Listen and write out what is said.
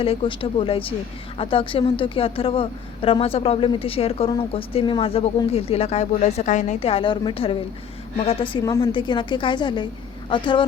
एक गोष्ट बोलायची आहे. आता अक्षय म्हणतो की अथर्व, रमाचा प्रॉब्लेम इथे शेअर करू नकोस, ते मी माझं बघून घेईल, तिला काय बोलायचं काय नाही ते आल्यावर मी ठरवेल. मग आता सीमा म्हणते की नक्की काय झालंय? अथर्व.